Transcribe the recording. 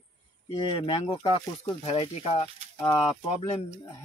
ये मैंगो का कुछ कुछ वैरायटी का प्रॉब्लम।